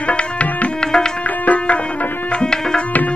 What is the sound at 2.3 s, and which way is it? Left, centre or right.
Tabla, centre.